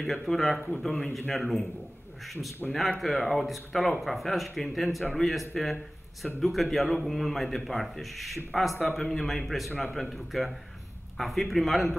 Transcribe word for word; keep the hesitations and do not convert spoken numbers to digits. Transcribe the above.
Legătura cu domnul inginer Lungu și îmi spunea că au discutat la o cafea și că intenția lui este să ducă dialogul mult mai departe. Și asta pe mine m-a impresionat, pentru că a fi primar într-o